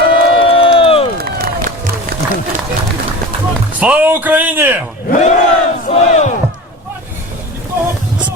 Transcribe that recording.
Слава Україні!